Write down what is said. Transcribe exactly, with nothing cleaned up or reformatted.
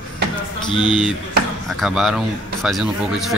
que acabaram fazendo um pouco de diferença.